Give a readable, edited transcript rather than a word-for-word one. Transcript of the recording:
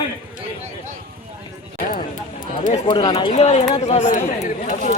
Service போடுறானா? இல்ல, வேற என்னத்துக்கு?